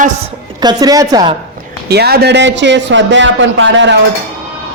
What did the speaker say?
कचऱ्याचा या धड्याचे स्वाध्याय आपण पाहणार आहोत.